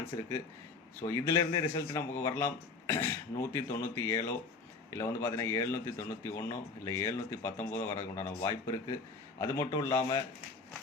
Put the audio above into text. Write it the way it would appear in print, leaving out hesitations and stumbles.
இருக்குது. So இதிலேருந்தே result நமக்கு வரலாம். 197ஓ இல்லை வந்து பார்த்தீங்கன்னா 791ஓ இல்லை 719ஓ வரதுக்கு உண்டான வாய்ப்பு இருக்குது. அது மட்டும் இல்லாமல்.